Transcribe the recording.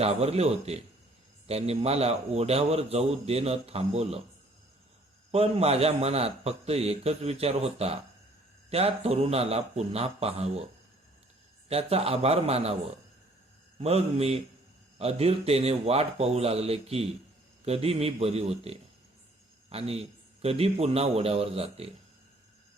घाबरले होते. त्यांनी मला ओढ्यावर जाऊ देणं थांबवलं. पण माझ्या मनात फक्त एकच विचार होता, त्या तरुणाला पुन्हा पाहावं, त्याचा आभार मानावं. मग मी अधीरतेने वाट पाहू लागले की कधी मी बरी होते आणि कधी पुन्हा ओढ्यावर जाते.